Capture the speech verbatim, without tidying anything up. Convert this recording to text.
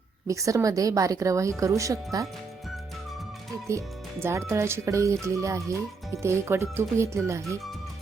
मिक्सरमध्ये बारीक रवाही करू शकता. इथे जाड तळाची कढई घेतलेली आहे. इथे एक वाटी तूप घेतलेलं आहे.